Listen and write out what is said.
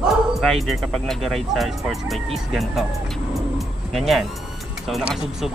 rider kapag nag-ride sa sports bike is ganito. Ganyan. So nakasubsob.